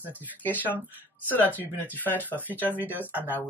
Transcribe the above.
Notification so that you'll be notified for future videos, and I will.